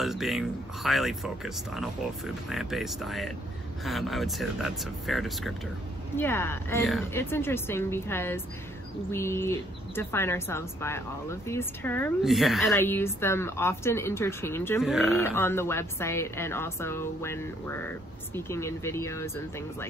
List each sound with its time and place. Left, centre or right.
0.0 s speech: centre